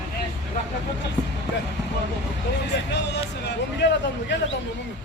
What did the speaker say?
Gel. Gel adamla, gel adamla Mumi.